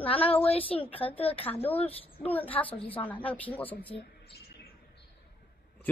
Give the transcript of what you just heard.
拿那个微信和这个卡都弄在他手机上了，那个苹果手机。